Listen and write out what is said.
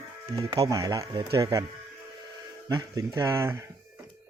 มีเป้าหมายละเดี๋ยวเจอกัน นะถึงจะ